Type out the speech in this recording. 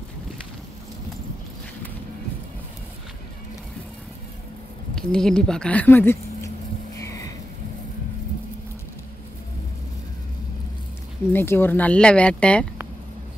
கிண்டி கிண்டி பார்க்காத மாதிரி. இன்னைக்கு ஒரு நல்ல வேட்டை.